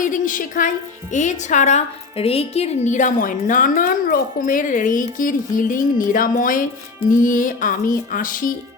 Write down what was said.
Reading শেখাই। এছাড়া রেইকির নিরাময়, নানান রকমের রেইকির হিলিং নিরাময় নিয়ে আমি আসি।